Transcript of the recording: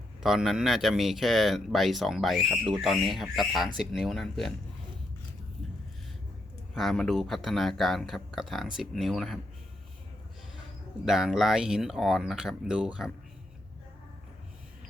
ตอนนั้นน่าจะมีแค่ใบ2ใบครับ ดูตอนนี้ครับกระถาง10นิ้วนั่นเพื่อน พามาดูพัฒนาการครับกระถาง10นิ้วนะครับ ด่างลายหินอ่อนนะครับ ดูครับ